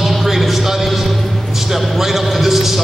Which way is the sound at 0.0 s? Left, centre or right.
Centre.